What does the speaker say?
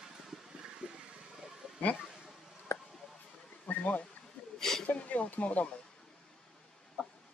មកថ្មខ្ញុំយកថ្មដុំ។